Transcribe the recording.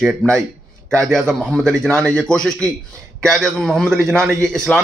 State बनाई। कायदे आज़म मोहम्मद अली जिन्ना ने ये कोशिश की, कायदे आज़म मोहम्मद अली जिन्ना ने ये इस्लाम।